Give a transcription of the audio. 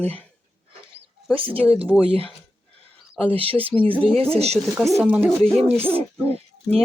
Висиділи двоє. Але щось мені здається, що така сама неприємність. Ні.